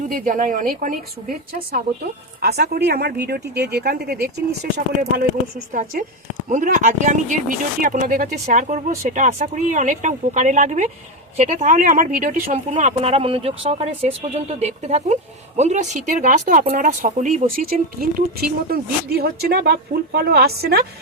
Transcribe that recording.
বন্ধুদের জানাই অনেক অনেক শুভেচ্ছা, স্বাগত। আশা করি আমার ভিডিওটি যে যেখান থেকে দেখছেন নিশ্চয়ই সকলে ভালো এবং সুস্থ আছেন। বন্ধুরা, আজকে আমি যে ভিডিওটি আপনাদের কাছে শেয়ার করব সেটা আশা করি অনেকটা উপকারে লাগবে। সেটা তাহলে আমার ভিডিওটি সম্পূর্ণ আপনারা মনোযোগ সহকারে শেষ পর্যন্ত দেখতে থাকুন। বন্ধুরা, শীতের গাছ তো আপনারা সকলেই বসিয়েছেন, কিন্তু ঠিক মতন বৃদ্ধি হচ্ছে না বা ফুল ফলও আসছে না।